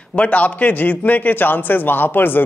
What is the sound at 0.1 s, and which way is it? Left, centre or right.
A man's voice, left.